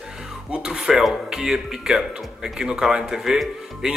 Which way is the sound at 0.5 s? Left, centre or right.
Centre.